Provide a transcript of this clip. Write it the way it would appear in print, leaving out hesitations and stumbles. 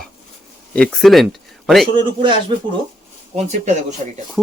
Excellent, মানে তসরের উপরে আসবে পুরো কনসেপ্টটা দেখো শাড়িটা।